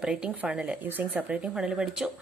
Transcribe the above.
Separating funnel, using separating funnel പഠിച്ചു.